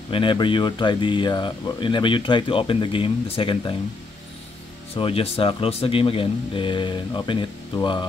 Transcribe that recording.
Whenever you try to open the game the second time. So just close the game again, then open it to